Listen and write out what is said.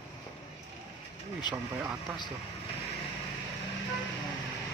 Wih, sampai atas tuh.